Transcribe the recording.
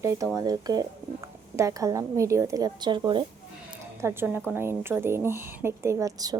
এটাই তোমাদেরকে দেখালাম ভিডিওতে ক্যাপচার করে, তার জন্য কোনো ইন্ট্রো দিইনি, দেখতেই পাচ্ছ।